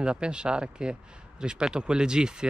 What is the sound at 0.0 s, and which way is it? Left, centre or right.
Speech, right.